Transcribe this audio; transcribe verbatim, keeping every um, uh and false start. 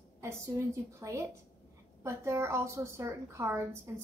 as soon as you play it, but there are also certain cards and